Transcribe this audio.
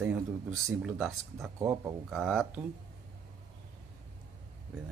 Do símbolo da Copa, o gato.